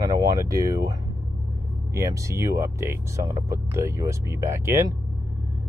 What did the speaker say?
I'm going to want to do the MCU update. So I'm going to put the USB back in.